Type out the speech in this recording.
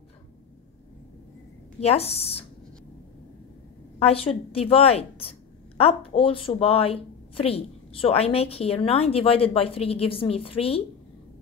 Yes, I should divide up also by 3. So I make here 9 divided by 3 gives me 3.